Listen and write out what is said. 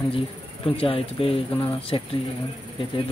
जी, पंचायत पे, कन्नै सैकटरी।